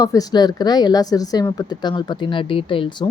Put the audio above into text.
ஆஃபீஸில் இருக்கிற எல்லா சிறுசேமிப்பு திட்டங்கள் பற்றின டீட்டெயில்ஸும்.